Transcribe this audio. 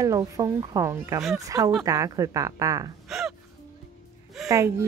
路瘋狂咁抽打佢爸爸。第二。